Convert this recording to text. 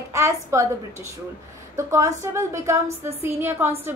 As per the British rule. The constable becomes the senior constable.